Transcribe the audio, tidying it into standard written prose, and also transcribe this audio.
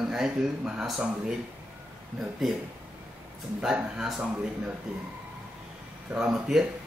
ឯងគឺមហាសង្ឃរាជនៅទៀង សម្ដេចមហាសង្ឃរាជនៅទៀង។ ក្រោយមកទៀត